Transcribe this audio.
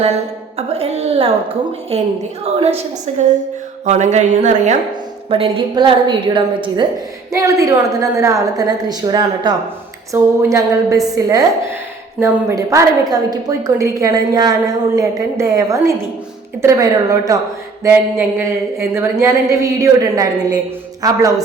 അപ്പോൾ എല്ലാവർക്കും എന്റെ ഓണാശംസകൾ. ഓണം കഴിഞ്ഞെന്നറിയാം, ബട്ട് എനിക്ക് ഇപ്പോഴാണ് വീഡിയോ ഇടാൻ പറ്റിയത്. ഞങ്ങൾ തിരുവോണത്തിന് അന്ന് രാവിലെ തന്നെ തൃശ്ശൂരാണ് കേട്ടോ. സോ ഞങ്ങൾ ബസ്സിൽ നമ്മുടെ പാറമേക്കാവിക്ക് പോയിക്കൊണ്ടിരിക്കുകയാണ്. ഞാൻ, ഉണ്ണിയേട്ടൻ, ദേവ, നിധി, ഇത്ര പേരുള്ളൂ കേട്ടോ. Then ഞങ്ങൾ എന്താ പറയുക, ഞാൻ എന്റെ വീഡിയോ ഇട്ടിട്ടുണ്ടായിരുന്നില്ലേ ആ ബ്ലൗസ്.